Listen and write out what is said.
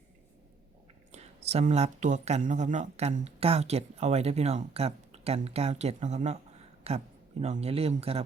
สำหรับตัวกันเนาะครับเนาะกัน 97 เอาไว้เด้อพี่น้องครับกัน 97 เนาะครับเนาะครับพี่น้องอย่าลืมครับ